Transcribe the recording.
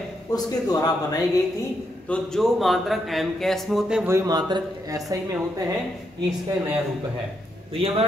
उसके द्वारा बनाई गई थी। तो जो मात्रक MKS में होते हैं वही मात्रक SI में होते हैं, ये इसका नया रूप है। तो ये हमारा।